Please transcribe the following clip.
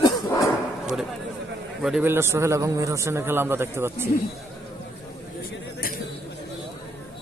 Body builder Sohel এবং মীর হোসেনের খেলা আমরা দেখতে পাচ্ছি।